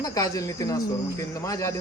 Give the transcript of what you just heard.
ना काजल नितीन असतो, मग त्यांना माझ्या आधी.